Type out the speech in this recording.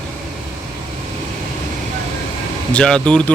যারা দূর দূর।